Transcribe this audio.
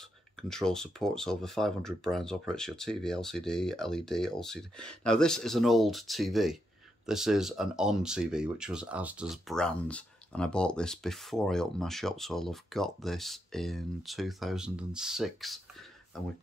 Control supports over 500 brands, operates your TV, LCD, LED, OCD. Now this is an old TV. This is an On TV, which was Asda's brand, and I bought this before I opened my shop, so I'll have got this in 2006, and we're